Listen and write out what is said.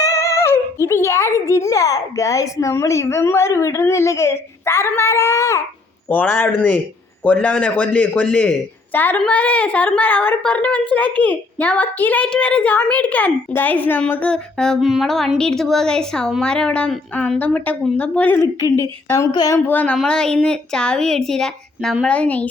ഇത് ഏത് ജില്ല ഗൈസ്? നമ്മൾ ഇവന്മാർ വിടുന്നില്ല ഗൈസ്. സാറുമാരെ. പോടാ അവിടുന്ന്. കൊല്ലവനെ, കൊല്ല് കൊല്ല്. സാറുമാരെ, സാറുമാരെ, അവർ പറഞ്ഞ് മനസ്സിലാക്ക്. ഞാൻ വക്കീലായിട്ട് വരെ ജാമ്യം എടുക്കാൻ. ഗൈസ്, നമുക്ക് നമ്മളെ വണ്ടി എടുത്ത് പോവാ ഗൈസ്. അവന്മാരവിടെ അന്തം വിട്ട കുന്തം പോലെ നിൽക്കുന്നുണ്ട്. നമുക്ക് വേഗം പോവാം. നമ്മളെ കയ്യിൽ നിന്ന് ചാവി മേടിച്ചില്ല. നമ്മളത്.